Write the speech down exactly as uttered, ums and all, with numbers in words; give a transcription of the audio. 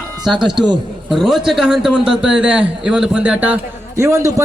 ಸಾಕಷ್ಟು ರೋಚಕ ಹಂತವನ್ನು ತಲುಪ್ತಾ ಇದೆ ಈ ಒಂದು ಪಂದ್ಯಾಟ. ಈ ಒಂದು.